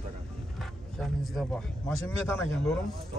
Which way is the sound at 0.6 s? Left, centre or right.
Centre.